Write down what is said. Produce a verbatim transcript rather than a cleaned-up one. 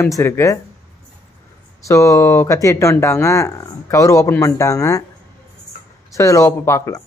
இருக்குது. ஸோ கத்தி எட்டு வந்துட்டாங்க, கவர் ஓப்பன் பண்ணிட்டாங்க. ஸோ இதில் ஓப்பன் பார்க்கலாம்.